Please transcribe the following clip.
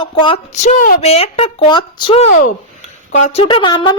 কচ্ছপ, এ একটা কচ্ছপ। কচ্ছপটা মাম্মা।